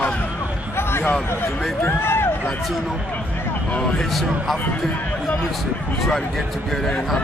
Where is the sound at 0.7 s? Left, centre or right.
Left.